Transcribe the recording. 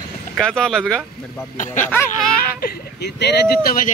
क्या चाल है इसका? मेरे बाप भी वाला। तेरे जूते बजे।